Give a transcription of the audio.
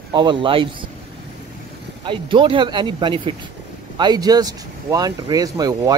Our lives. I don't have any benefit. I just want to raise my voice.